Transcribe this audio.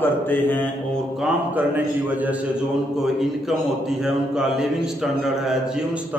करते हैं और काम करने की वजह से जो उनको इनकम होती है, उनका लिविंग स्टैंडर्ड है, जीवन स्तर।